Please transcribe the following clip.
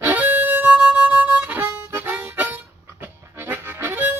(no speech)